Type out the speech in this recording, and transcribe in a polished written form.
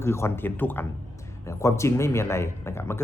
คือคอนเทนต์ทุกอัน นะความจริงไม่มีอะไรนะครับมันก็